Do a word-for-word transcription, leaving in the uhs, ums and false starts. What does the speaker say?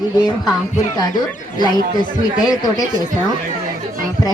ఇదేం హార్మ్ఫుల్ కాదు, లైట్ స్వీటే తోటే చేసాం. ఫ్రెష్.